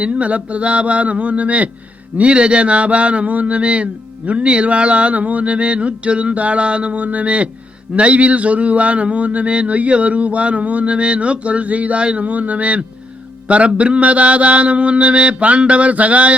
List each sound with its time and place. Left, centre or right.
0.0 s a man's voice: right